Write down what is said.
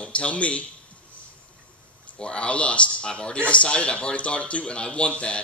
Don't tell me or our lust. I've already decided, I've already thought it through, and I want that.